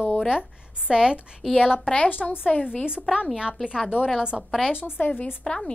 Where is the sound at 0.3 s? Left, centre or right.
Right.